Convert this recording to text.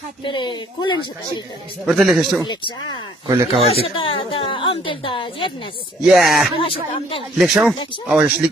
Pero kolen xa ta. Ahorita lek xa xtok. Kolel Kajvaltik. Ta amtel ta viernes. Ya. Lek xa un. Ava xlik.